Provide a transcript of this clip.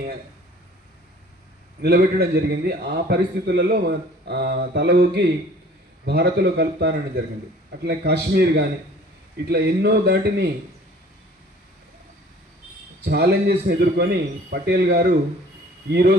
నిలబెట్టడం జరిగింది. ఆ పరిస్థితులలో తల ఒగ్గి భారత్లో కలుపుతానని జరిగింది. అట్లే కాశ్మీర్ కానీ ఇట్లా ఎన్నో దాటిని ఛాలెంజెస్ని ఎదుర్కొని పటేల్ గారు ఈరోజు.